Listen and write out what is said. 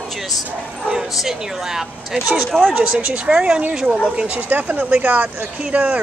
Just, you know, sit in your lap. And she's gorgeous, and she's very unusual looking. She's definitely got Akita.